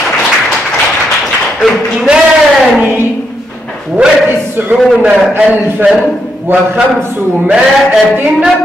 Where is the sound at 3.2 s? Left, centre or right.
Centre.